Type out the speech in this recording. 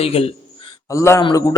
அல்லாஹ் நம்மளுக்கு.